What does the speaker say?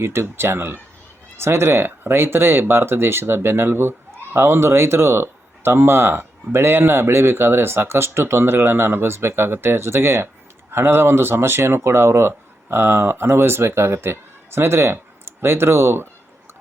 YouTube channel. ಸ್ನೇಹಿತರೆ, ರೈತರೇ ಭಾರತ ದೇಶದ ಬೆನ್ನೆಲುಬು. ಆ ಒಂದು ರೈತರು ತಮ್ಮ ಬೆಳೆಯನ್ನು ಬೆಳಿಬೇಕಾದರೆ ಸಾಕಷ್ಟು ತೊಂದರೆಗಳನ್ನು ಅನುಭವಿಸಬೇಕಾಗತ್ತೆ. ಜೊತೆಗೆ ಹಣದ ಒಂದು ಸಮಸ್ಯೆಯನ್ನು ಕೂಡ ಅವರು ಅನುಭವಿಸಬೇಕಾಗತ್ತೆ. ಸ್ನೇಹಿತರೆ, ರೈತರು.